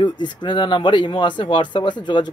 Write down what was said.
স্ক্রিনে দেওয়া নাম্বারে ইমো আছে, হোয়াটসঅ্যাপ আছে, যোগাযোগ।